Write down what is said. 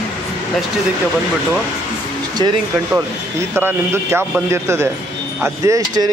Next ಇದಕ್ಕೆ ಬಂದ್ಬಿಟ್ಟು steering control. ಈ ಥರ ನಿಮ್ಮದು ಕ್ಯಾಬ್ ಬಂದಿರ್ತದೆ, ಅದೇ ಸ್ಟೇರಿಂಗ್.